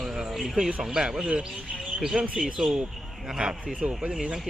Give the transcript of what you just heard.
มีเครื่องอยู่ 2 แบบก็คือเครื่อง 4 สูบนะครับ 4 สูบก็จะมีทั้ง